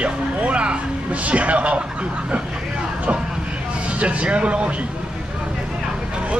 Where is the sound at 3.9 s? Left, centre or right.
Right.